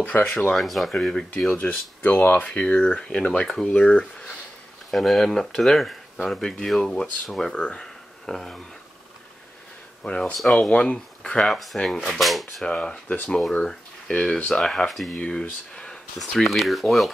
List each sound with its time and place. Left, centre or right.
0.0 s speech: left
0.5 s speech: centre
0.9 s speech: centre
1.5 s speech: left
4.9 s speech: centre
7.7 s a sound: centre
10.0 s speech: centre
10.3 s speech: centre
10.7 s speech: centre
11.4 s speech: centre
12.6 s speech: centre
15.1 s speech: centre
15.7 s a sound: centre
16.2 s speech: centre